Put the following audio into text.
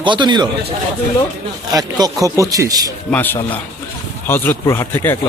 কত নিল? 1,25,000। মাশাআল্লাহ, হযরতপুর হাট থেকে 1।